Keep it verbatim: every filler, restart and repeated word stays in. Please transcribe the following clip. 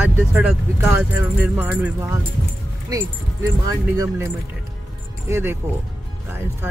राज्य सड़क विकास एवं निर्माण विभाग नहीं, निर्माण निगम लिमिटेड। ये देखो राजस्थान।